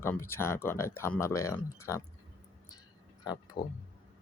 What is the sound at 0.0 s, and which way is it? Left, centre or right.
Speech, centre.